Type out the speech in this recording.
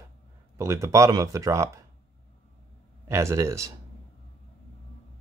but leave the bottom of the drop as it is.